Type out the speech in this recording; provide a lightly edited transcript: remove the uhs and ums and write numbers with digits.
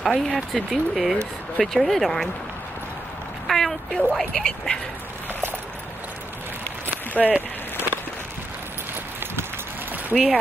All you have to do is put your hood on. I don't feel like it. But we